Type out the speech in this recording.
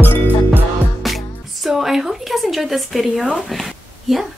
So I hope you guys enjoyed this video. Yeah.